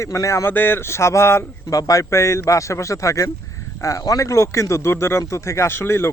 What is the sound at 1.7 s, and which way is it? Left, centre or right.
A man's voice, left.